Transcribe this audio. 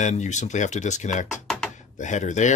Then you simply have to disconnect the header there.